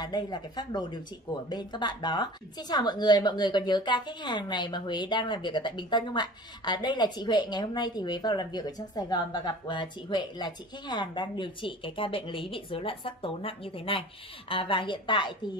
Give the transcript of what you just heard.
Đây là cái phác đồ điều trị của bên các bạn đó. Xin chào mọi người, mọi người có nhớ ca khách hàng này mà Huế đang làm việc ở tại Bình Tân không ạ? Đây là chị Huệ, ngày hôm nay thì Huế vào làm việc ở trong Sài Gòn và gặp chị Huệ là chị khách hàng đang điều trị cái ca bệnh lý bị rối loạn sắc tố nặng như thế này. Và hiện tại thì